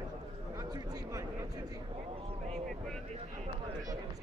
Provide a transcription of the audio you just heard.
Not too deep, Mike, not too deep.